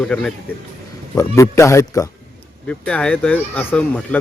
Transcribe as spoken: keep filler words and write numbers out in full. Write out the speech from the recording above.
करण्यात येतील. बरं, बिबट्या आहेत का? बिबट्या आहेत असं म्हटलं.